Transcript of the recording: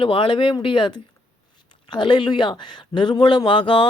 வாழவே முடியாது. ஹல்லேலூயா. நிர்மூலமாகா.